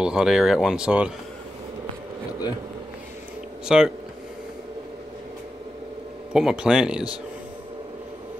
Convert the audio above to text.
All the hot air out one side out there. So what my plan is,